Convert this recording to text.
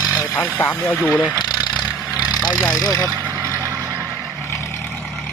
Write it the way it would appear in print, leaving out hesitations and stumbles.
ใส่1,300เนี่ยเอาอยู่เลย ใบใหญ่ด้วยครับ